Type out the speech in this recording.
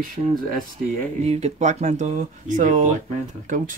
SDA. You get Black Manta. You get Black Manta. Go to